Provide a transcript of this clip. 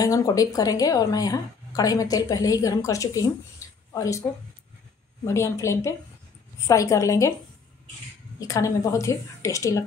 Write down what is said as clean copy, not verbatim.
बैंगन को डिप करेंगे और मैं यहाँ कढ़ाई में तेल पहले ही गर्म कर चुकी हूँ और इसको मीडियम फ्लेम पे फ्राई कर लेंगे। ये खाने में बहुत ही टेस्टी लगता।